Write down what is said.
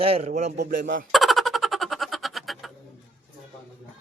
Sir, walang problema.